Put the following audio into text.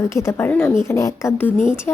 খেতে পারেন। আমি এখানে 1 কাপ দুধ নিয়েছি।